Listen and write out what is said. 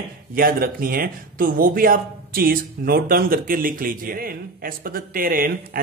याद रखनी है, तो वो भी आप चीज नोट डाउन करके लिख लीजिए। As per the terrain.